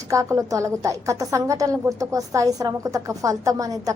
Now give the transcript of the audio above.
చికాకులు తొలగుతాయి. గత సంఘటనలు గుర్తుకొస్తాయి. శ్రమకు తగ్గ ఫలితం అనేది.